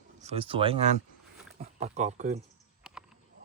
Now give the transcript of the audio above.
สวยๆงาน ประกอบขึ้น